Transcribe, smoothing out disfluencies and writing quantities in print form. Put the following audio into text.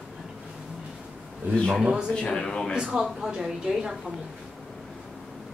Is it normal? It wasn't Actually, I don't know, man. Just call Jerry. Jerry not call me.